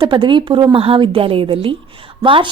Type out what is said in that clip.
ಪದವಿ ಪೂರ್ವ ಮಹಾವಿದ್ಯಾಲಯದಲ್ಲಿ ವಾರ್ಷಿಕ.